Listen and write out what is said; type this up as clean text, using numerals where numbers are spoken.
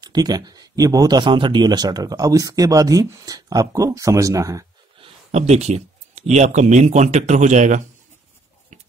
ठीक है, ये बहुत आसान था डी वाला स्टार्टर का। अब इसके बाद ही आपको समझना है। अब देखिए ये आपका मेन कॉन्टेक्टर हो जाएगा।